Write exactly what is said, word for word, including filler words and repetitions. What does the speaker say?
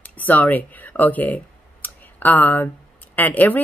Sorry. Okay. Um, and every.